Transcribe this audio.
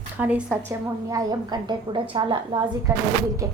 కానీ సత్యము, న్యాయం కంటే కూడా చాలా లాజిక్ అనేది వీరికి.